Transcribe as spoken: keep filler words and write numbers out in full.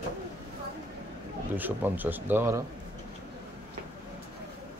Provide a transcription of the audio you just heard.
দুইশো পঞ্চাশ দাও আরো।